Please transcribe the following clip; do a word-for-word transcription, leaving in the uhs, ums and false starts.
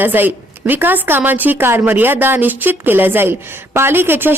जाईल. विकास कामांची कालमर्यादा निश्चित केल्या जाईल. पालिकेच्या.